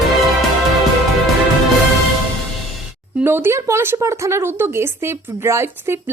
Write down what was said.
নদিয়ার পলাশীপাড়া থানার উদ্যোগে safe drive save